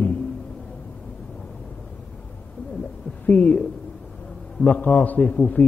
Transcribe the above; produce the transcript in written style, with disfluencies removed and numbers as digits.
في مقاصف وفي.